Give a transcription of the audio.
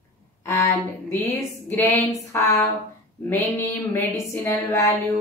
And these grains have many medicinal value.